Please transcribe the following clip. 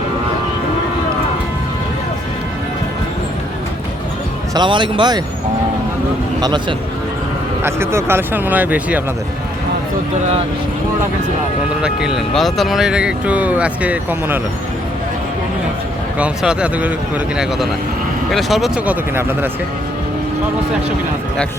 সালাম আলাইকুম ভাই, ভালো আছেন? আজকে তো কালেকশন মনে হয় বেশি আপনাদের। 14টা 15টা কিনছি। 15টা কিনলেন। বাজার তাহলে মানে এটা একটু আজকে কম মনে হলো? কম ছাড়া তো এত করে কেনার কথা না। এটা সর্বোচ্চ কত কিনা আপনাদের আজকে? সর্বোচ্চ 100 কিনা আছে। 100।